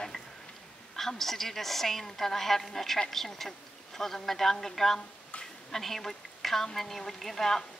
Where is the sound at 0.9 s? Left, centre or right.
Centre.